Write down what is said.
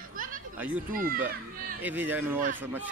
a YouTube e vedremo nuove informazioni.